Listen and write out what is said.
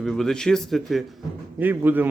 Буде чистити і будемо.